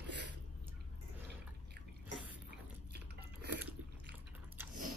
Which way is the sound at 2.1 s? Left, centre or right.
Centre.